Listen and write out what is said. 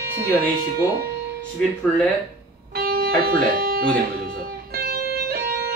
튕겨내시고 11플랫, 8플랫 이거 되는 거죠. 그래서.